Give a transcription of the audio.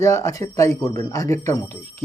যা আছে তাই করবেন আগেরটার মতোই।